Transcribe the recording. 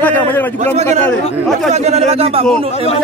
Bagigula mu katale. Bagenda ne bagamba muno.